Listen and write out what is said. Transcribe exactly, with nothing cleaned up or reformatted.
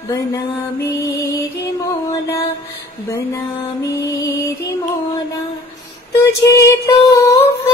बना मेरे मौला, बना मेरे मौला, तुझे तो।